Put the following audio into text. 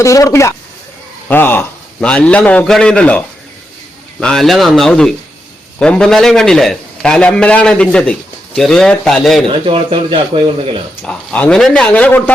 തീരെ കൊടുക്കില്ല. ആ നല്ല നോക്കുകയാണെങ്കിണ്ടല്ലോ നല്ല നന്നാവും. ഇത് കൊമ്പും തലയും കണ്ടില്ലേ, തലമ്മലാണ് ഇതിന്റെത്, ചെറിയ തലയാണ്. ഞാൻ ചോളത്തോട് ചാക്കോയി കൊണ്ടിരിക്കലാ. അങ്ങനെ തന്നെ, അങ്ങനെ കൊടുത്താ.